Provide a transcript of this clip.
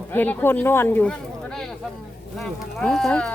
เห็นคนนอนอยู่ ไปไป